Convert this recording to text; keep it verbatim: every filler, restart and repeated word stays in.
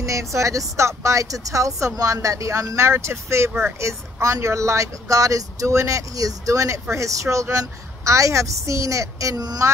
Name. So I just stopped by to tell someone that the unmerited favor is on your life. God is doing it. He is doing it for his children. I have seen it in my